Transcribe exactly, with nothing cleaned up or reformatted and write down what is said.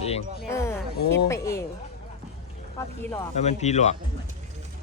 เอง เออ โอ้ คิดไปเอง ว่าผีหลอก แล้วมันผีหลอก